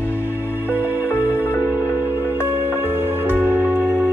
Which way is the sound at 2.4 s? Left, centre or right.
Right.